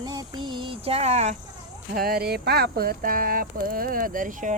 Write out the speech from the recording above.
तिच्या हरे पाप ताप दर्शन.